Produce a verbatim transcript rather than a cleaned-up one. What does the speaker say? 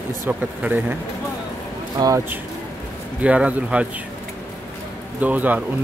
इस वक्त खड़े हैं। आज ग्यारह ज़ुल्हज दो हज़ार उन्नीस।